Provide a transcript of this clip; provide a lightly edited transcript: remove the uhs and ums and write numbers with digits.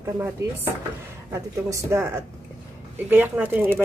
Kamatis at itong isda at igayak natin yung iba.